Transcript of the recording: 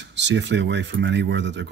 Safely away from anywhere that they're